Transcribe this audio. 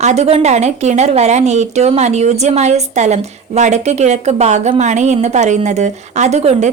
അതുകൊണ്ടാണ് കിണർ വരാൻ ഏറ്റവും അനുയോജ്യമായ സ്ഥലം വടക്ക് കിഴക്ക് ഭാഗമാണ് എന്ന് പറയുന്നത്. അതുകൊണ്ട്